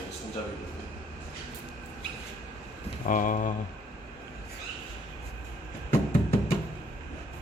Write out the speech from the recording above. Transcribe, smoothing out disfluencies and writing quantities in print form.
손잡이 부분. 아.